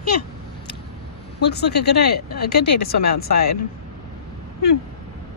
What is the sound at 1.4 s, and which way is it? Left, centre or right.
Speech, left.